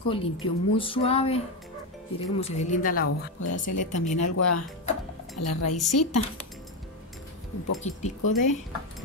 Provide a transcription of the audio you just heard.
Limpio muy suave. Mire cómo se ve linda la hoja. Voy a hacerle también algo a la raicita. Un poquitico de.